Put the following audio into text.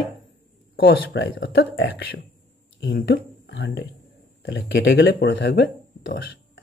Cost price অর্থাৎ 100 into 100, তাহলে কেটে গেলে পড়ে থাকবে 10।